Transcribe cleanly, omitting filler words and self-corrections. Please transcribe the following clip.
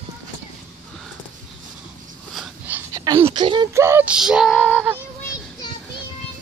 I'm gonna get ya!